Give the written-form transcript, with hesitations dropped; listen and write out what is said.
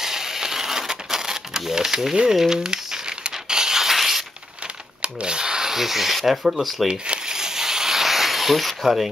Yes, it is. This is effortlessly push cutting.